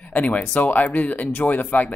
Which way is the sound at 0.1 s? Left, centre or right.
Left.